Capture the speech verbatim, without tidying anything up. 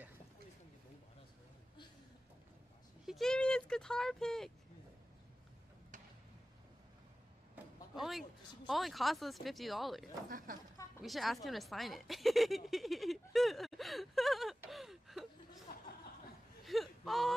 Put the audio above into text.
He gave me his guitar pick. Only, only cost us fifty dollars. We should ask him to sign it. Oh.